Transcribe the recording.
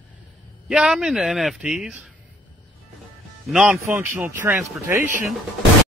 Yeah, I'm into NFTs. Non-functional transportation.